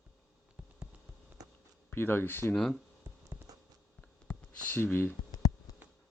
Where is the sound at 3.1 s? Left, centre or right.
Right.